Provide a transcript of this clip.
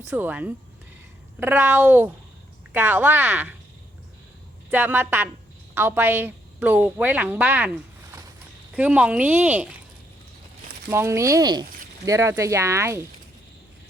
สวน เรา กะว่า จะมาตัดเอาไปปลูกไว้หลังบ้าน คือหมองนี้ เดี๋ยวเราจะย้าย